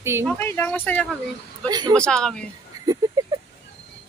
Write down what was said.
Okay lang, masaya kami. Nabasa kami.